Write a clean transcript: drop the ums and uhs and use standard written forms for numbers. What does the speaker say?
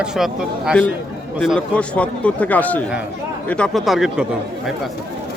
70। 3 লক্ষ 70 থেকে 80। হ্যাঁ। এটা আপনার টার্গেট কত? ভাই, 5।